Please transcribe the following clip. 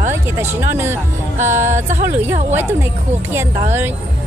Ces tam sim no nws txoj hauj lwm yog ua ib tug nais khu qhia ntawv.